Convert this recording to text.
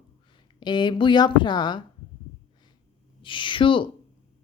Bu yaprağı şu.